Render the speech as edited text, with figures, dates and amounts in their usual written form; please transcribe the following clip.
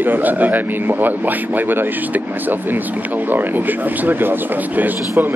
I mean, why would I stick myself in some cold orange? Well, up to the guards room, please. Just follow me.